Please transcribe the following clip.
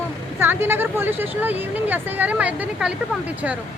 Shantinagar police స్టేషన్లో evening SI గారే మా ఇద్దరిని కలిపి పంపించారు.